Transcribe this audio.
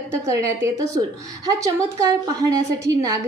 व्यक्त करण्यात येत असून हा चमत्कार पाहण्यासाठी नागरिक.